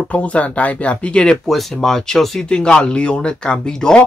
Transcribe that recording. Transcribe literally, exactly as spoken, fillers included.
ထုံးစံအတိုင်းပြပြီးခဲ့တဲ့ပွဲစဉ်မှာ Chelsea တင်က Lyon နဲ့ကန်ပြီးတော့